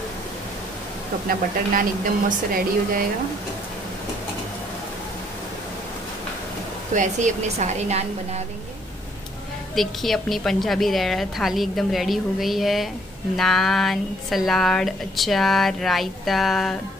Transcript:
तो अपना बटर नान एकदम मस्त रेडी हो जाएगा। तो ऐसे ही अपने सारे नान बना देंगे। देखिए अपनी पंजाबी थाली एकदम रेडी हो गई है। नान, सलाद, अचार, रायता।